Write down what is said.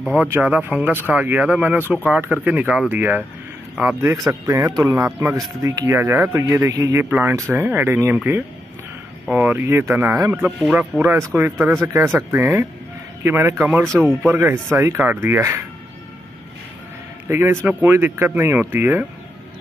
बहुत ज़्यादा फंगस खा गया था, मैंने उसको काट करके निकाल दिया है। आप देख सकते हैं, तुलनात्मक स्थिति किया जाए तो ये देखिए, ये प्लांट्स हैं एडेनियम के और ये तना है, मतलब पूरा पूरा इसको एक तरह से कह सकते हैं कि मैंने कमर से ऊपर का हिस्सा ही काट दिया है, लेकिन इसमें कोई दिक्कत नहीं होती है।